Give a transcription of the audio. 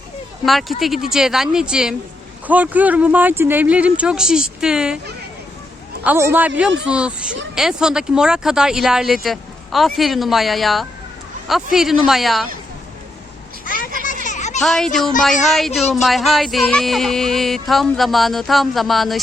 Markete gideceğiz anneciğim. Korkuyorum Umay'cığım, evlerim çok şişti. Ama Umay biliyor musunuz? En sondaki mora kadar ilerledi. Aferin Umay'a ya. Aferin Umay'a. Arkadaşlar ama Haydi Umay, haydi Umay, haydi. Tam zamanı, tam zamanı.